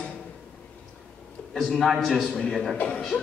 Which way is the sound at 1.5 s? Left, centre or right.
Centre.